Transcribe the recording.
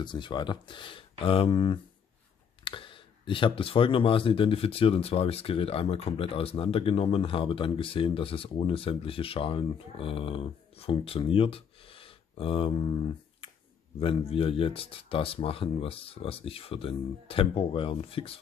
Jetzt nicht weiter. Ich habe das folgendermaßen identifiziert, und zwar habe ich das Gerät einmal komplett auseinandergenommen, habe dann gesehen, dass es ohne sämtliche Schalen funktioniert. Wenn wir jetzt das machen, was ich für den temporären Fix